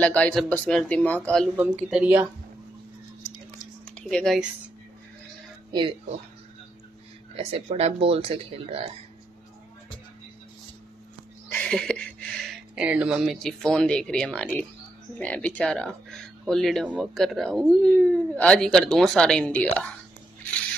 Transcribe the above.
Guys अब बस मेरा दिमाग आलू बम की तरिया। ठीक है गाइस, ये देखो ऐसे पड़ा बॉल से खेल रहा है। And mummy ji phone देख रही है हमारी। मैं बेचारा हॉलीडे होमवर्क कर रहा हूँ, आज ही कर दूंगा सारा हिंदी का।